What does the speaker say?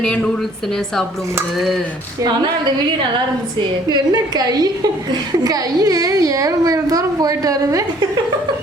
தனியாக நூடுல்ஸ் தனியாக சாப்பிடும்போது. ஆனா அந்த வீடியோ நல்லா இருந்துச்சு. என்ன கை 7 மைல் தூரம் போயிட்டு வருது.